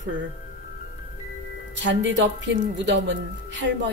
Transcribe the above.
풀. 잔디 덮인 무덤은 할머니.